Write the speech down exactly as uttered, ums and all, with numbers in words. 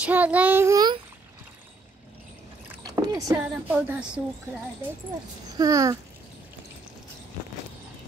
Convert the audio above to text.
छा गए हैं। ये सारा पौधा सूख रहा है, देख रहे? हाँ।